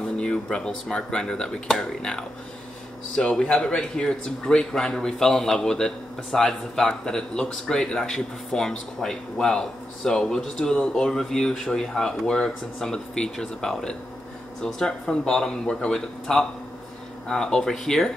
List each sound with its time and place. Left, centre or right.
0.2 s speech: centre